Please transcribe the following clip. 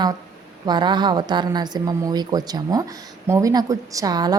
వరాహ అవతార నరసింహ మూవీకి వచ్చాము. మూవీ నాకు చాలా.